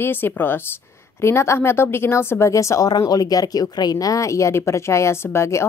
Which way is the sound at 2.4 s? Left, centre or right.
Left.